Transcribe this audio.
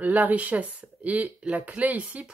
La richesse est la clé ici.